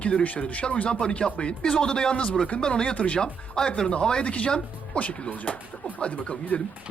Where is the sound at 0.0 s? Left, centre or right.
Left.